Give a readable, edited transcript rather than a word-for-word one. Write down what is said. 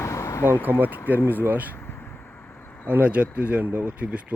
Bankamatiklerimiz var. Ana cadde üzerinde otobüs.